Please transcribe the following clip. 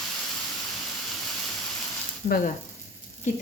बघा.